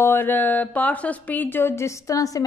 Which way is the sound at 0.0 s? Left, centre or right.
Left.